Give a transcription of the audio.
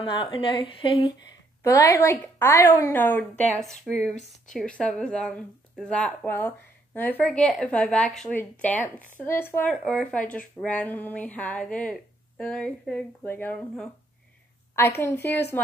Out and everything. But I don't know dance moves to some of them that well. And I forget if I've actually danced to this one or if I just randomly had it and everything. Like, I don't know. I confuse my